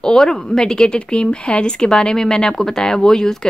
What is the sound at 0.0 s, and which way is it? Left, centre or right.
Speech, centre.